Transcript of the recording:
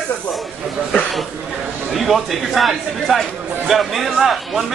There you go. Take your time. Keep it tight. You got a minute left. 1 minute.